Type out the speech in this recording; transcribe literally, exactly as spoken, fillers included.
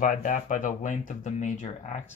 Divide that by the length of the major axis.